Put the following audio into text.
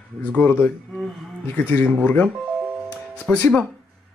Из города Екатеринбурга. Спасибо.